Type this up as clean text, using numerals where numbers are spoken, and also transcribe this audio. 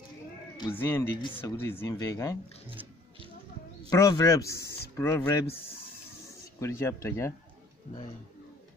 Uziyandikisa kuti zimveka, eh? Proverbs kuli chapter cha 9.